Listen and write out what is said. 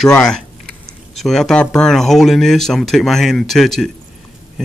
Dry. So after I burn a hole in this, I'm gonna take my hand and touch it.